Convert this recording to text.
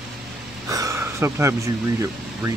Sometimes you read